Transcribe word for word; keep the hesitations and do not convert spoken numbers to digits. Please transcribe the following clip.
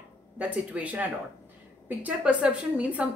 that situation at all. Picture perception means some